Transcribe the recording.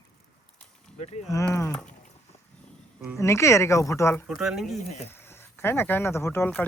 Ningki yari kau football. Football ningki. Kaina, kaina to football kari.